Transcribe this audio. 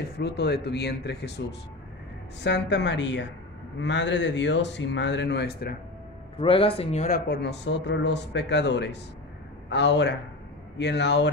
El fruto de tu vientre, Jesús. Santa María, Madre de Dios y Madre nuestra, ruega, Señora, por nosotros los pecadores, ahora y en la hora.